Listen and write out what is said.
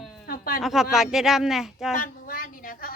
เอาปั่น เอาเข้าปากเจ๊ดำแน่จ้อย ปั่นเมื่อวานนี่นะเขา